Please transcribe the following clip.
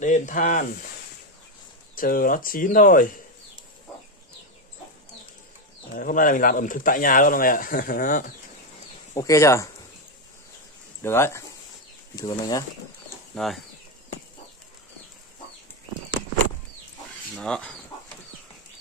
Lên than, chờ nó chín thôi. Đấy, hôm nay là mình làm ẩm thực tại nhà luôn mọi người ạ. Ok chưa? Được đấy. Thử này nhá. Này. Đó.